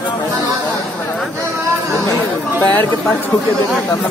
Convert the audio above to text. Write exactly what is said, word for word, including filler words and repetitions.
पैर के पास छू के देखना।